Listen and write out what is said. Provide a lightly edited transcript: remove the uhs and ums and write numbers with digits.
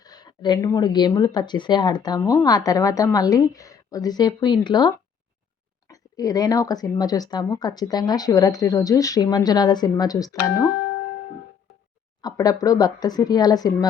2-3 గేములు పచ్చిసే ఆడతాము. ఆ తర్వాత మళ్ళీ కొద్దిసేపు ఇంట్లో ఏదైనా ఒక సినిమా చూస్తాము. ఖచ్చితంగా శివరాత్రి రోజు శ్రీ మంజునాథ సినిమా చూస్తాను. అప్పుడప్పుడు భక్త సిరియాల సినిమా.